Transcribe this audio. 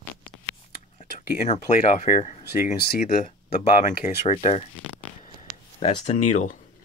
I took the inner plate off here so you can see the bobbin case right there. That's the needle.